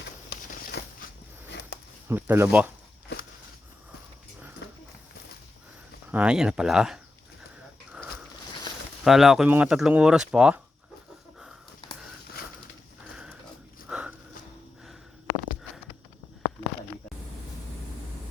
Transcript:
Matalaba. Ay, yan na pala. Kala ko yung mga 3 oras pa.